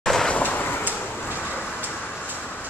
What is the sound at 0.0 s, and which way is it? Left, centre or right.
Vehicle, centre.